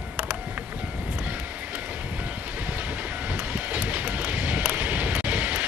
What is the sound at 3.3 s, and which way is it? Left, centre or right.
Vehicle, right.